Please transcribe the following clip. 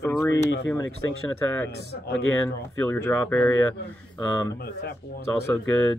3 Human Extinction attacks. Again, fuel your drop area. It's also good.